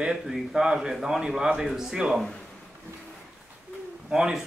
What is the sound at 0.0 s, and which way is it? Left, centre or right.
Speech, centre.